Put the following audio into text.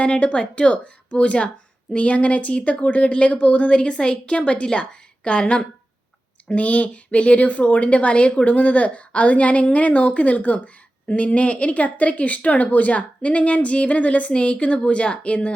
പറ്റുമോ പൂജ? നീ അങ്ങനെ ചീത്ത കൂട്ടുകെട്ടിലേക്ക് പോകുന്നത് എനിക്ക് സഹിക്കാൻ പറ്റില്ല. കാരണം നീ വലിയൊരു ഫ്രോഡിന്റെ വലയിൽ കുടുങ്ങുന്നത് അത് ഞാൻ എങ്ങനെ നോക്കി നിൽക്കും? നിന്നെ എനിക്ക് അത്രയ്ക്ക് ഇഷ്ടമാണ് പൂജ. നിന്നെ ഞാൻ ജീവന തുല്യം സ്നേഹിക്കുന്നു പൂജ എന്ന്.